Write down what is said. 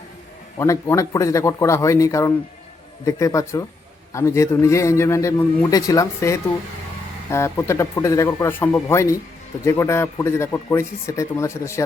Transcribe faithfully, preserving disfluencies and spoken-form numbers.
অনেক অনেক footage record করা হয়নি, কারণ দেখতে পাচ্ছ আমি যেহেতু নিজে এনজয়মেন্টের মুডে ছিলাম, সেহেতু আহ, প্রত্যেকটা ফুটেজ রেকর্ড করা সম্ভব হয়নি। তো যে কটা ফুটেজ রেকর্ড করেছি সেটাই তোমাদের সাথে শেয়ার।